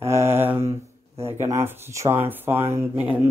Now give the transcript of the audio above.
They're going to have to try and find me